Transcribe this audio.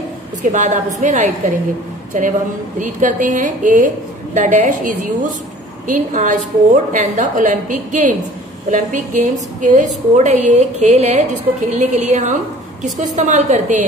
उसके बाद आप उसमें राइट करेंगे। चलिए अब हम रीड करते हैं। A, the dash is used in a sport and the Olympic Games. Olympic Games के स्पोर्ट है, ये एक खेल है जिसको खेलने के लिए हम किसको इस्तेमाल करते हैं?